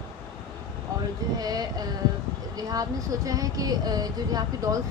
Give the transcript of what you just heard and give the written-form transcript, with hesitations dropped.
और जो है रिहाब ने सोचा है कि जो रिहाब की डॉल्स।